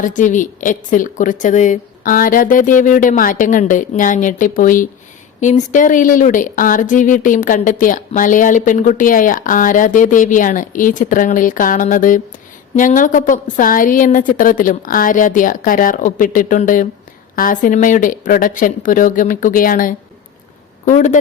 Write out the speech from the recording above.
RGV എക്സിൽ കുറിച്ചത്. ആരാധ്യദേവിയുടെ മാറ്റം കണ്ട് ഞാൻ ഞെട്ടിപ്പോയി. ഇൻസ്റ്റാ റീലിലൂടെ RGV team കണ്ടെത്തിയ മലയാളി പെൺകുട്ടിയായ ആരാധ്യദേവിയാണ് ഈ ചിത്രങ്ങളിൽ കാണുന്നത്. ഞങ്ങൾക്കൊപ്പം സാരി എന്ന ചിത്രത്തിലും ആരാധ്യ കരാർ ഒപ്പിട്ടിട്ടുണ്ട്. ആ സിനിമയുടെ പ്രൊഡക്ഷൻ പുരോഗമിക്കുകയാണ്. കൂടുതൽ.